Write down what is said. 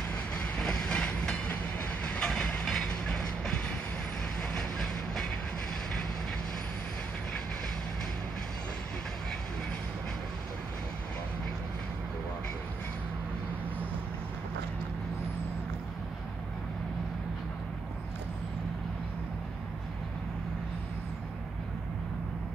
(no speech)